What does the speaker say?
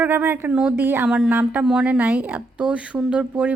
চট্টগ্রামের একটা নদী, আমার নামটা মনে নাই, এত সুন্দর।